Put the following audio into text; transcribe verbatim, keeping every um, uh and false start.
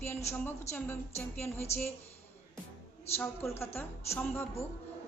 সম্ভাব্য চ্যাম্পিয়ন হয়েছে সাউথ কলকাতা, সম্ভাব্য।